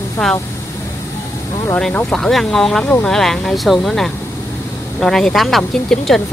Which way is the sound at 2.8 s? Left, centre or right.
Centre.